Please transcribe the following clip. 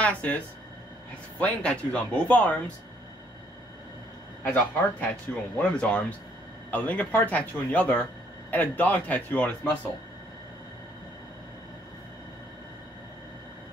Glasses, has flame tattoos on both arms, has a heart tattoo on one of his arms, a Linkin Park tattoo on the other, and a dog tattoo on his muscle.